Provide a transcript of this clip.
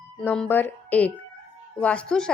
Number 1, Vastushastra.